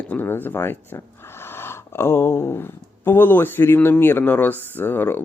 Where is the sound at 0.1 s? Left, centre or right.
Left.